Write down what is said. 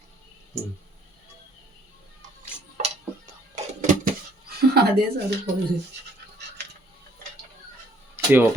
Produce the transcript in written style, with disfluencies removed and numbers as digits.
అదే సరిపోదు.